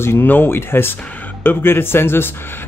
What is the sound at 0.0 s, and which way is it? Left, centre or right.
Speech, left.